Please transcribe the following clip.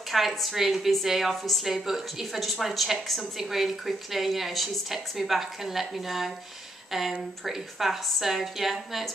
Kate's really busy, obviously, but if I just want to check something really quickly, you know, she's texted me back and let me know pretty fast. So yeah, no, it's